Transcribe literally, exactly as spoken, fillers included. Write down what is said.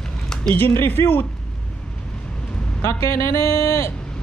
Izin review. Kakek nenek.